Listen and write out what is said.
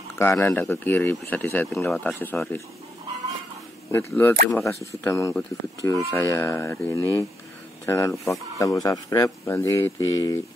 Kanan dan ke kiri, bisa disetting lewat aksesoris. Gitu, terima kasih sudah mengikuti video saya hari ini. Jangan lupa tombol subscribe, nanti di.